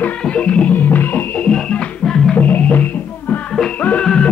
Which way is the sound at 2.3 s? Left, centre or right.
Left.